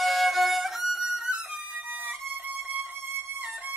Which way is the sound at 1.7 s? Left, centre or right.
Right.